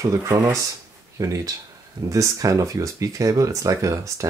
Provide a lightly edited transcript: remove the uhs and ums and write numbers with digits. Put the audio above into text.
To the Chronos, you need this kind of USB cable. It's like a